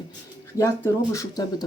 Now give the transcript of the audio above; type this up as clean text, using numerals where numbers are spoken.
Як ти робиш, що в тебе